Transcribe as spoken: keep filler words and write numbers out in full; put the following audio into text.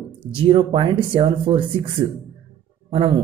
Zero point seven four six మనము.